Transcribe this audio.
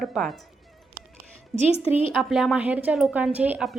5. जी स्त्री आपल्या माहेरच्या लोकांचे आपल्या.